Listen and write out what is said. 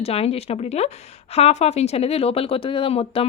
Join చేసినప్పుడు ఇట్లా half half inch అనేది లోపలికి వస్తుంది కదా మొత్తం.